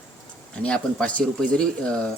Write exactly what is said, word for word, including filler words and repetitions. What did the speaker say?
आणि आपण पाचशे रुपये जरी.